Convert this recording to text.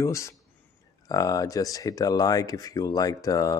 Just hit a like if you like the